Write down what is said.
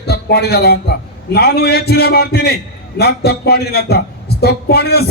ತಪ್ಪು ಮಾಡಿದಾರ ಅಂತ ನಾನು ಯೋಚನೆ ಮಾಡ್ತೀನಿ. ನಾನು ತಪ್ಪು ಮಾಡಿದೀನಿ ಅಂತ. ತಪ್ಪು ಮಾಡಿದ.